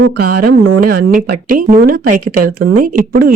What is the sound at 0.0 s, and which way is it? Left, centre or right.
Speech, right.